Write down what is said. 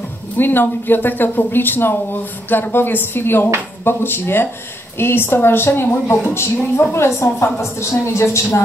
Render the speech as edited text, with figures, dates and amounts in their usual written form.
Gminną Bibliotekę Publiczną w Garbowie z filią w Bogucinie i Stowarzyszenie Mój Bogucin i w ogóle są fantastycznymi dziewczynami.